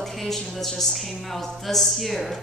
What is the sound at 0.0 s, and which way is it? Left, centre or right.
A woman's voice, centre.